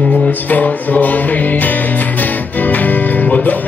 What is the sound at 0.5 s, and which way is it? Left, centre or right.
Music, left.